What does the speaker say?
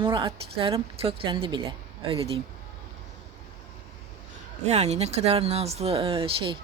Attıklarım köklendi bile. Öyle diyeyim. Yani ne kadar nazlı şey.